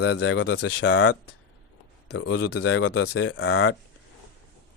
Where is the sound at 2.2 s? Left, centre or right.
Left.